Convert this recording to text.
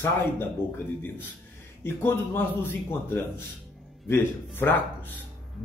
Sai da boca de Deus. E quando nós nos encontramos, veja, fracos,